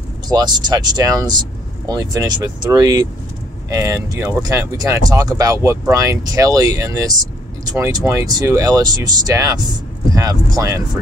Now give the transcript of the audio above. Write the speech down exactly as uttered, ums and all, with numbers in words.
plus touchdowns, only finished with three. And, you know, we're kind of, we kind of talk about what Brian Kelly and this twenty twenty-two L S U staff have planned for